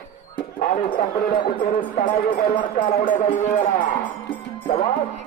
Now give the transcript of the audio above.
आणि संपलेल्या कुस्तीमध्ये तडागे पैलवान कालावड्याचा विजय झाला. शाबास.